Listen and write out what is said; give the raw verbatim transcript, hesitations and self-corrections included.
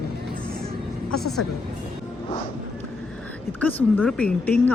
असं सगळं. इतकं सुंदर पेंटिंग.